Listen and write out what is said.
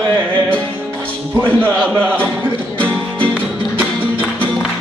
Очень больно нам.